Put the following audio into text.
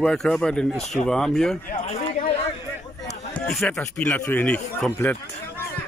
Oberkörper, denn ist zu warm hier. Ich werde das Spiel natürlich nicht komplett.